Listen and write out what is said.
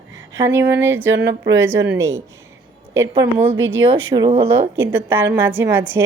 হানিমুনের জন্য প্রয়োজন নেই। এরপর মূল ভিডিও শুরু হলো, কিন্তু তার মাঝে মাঝে।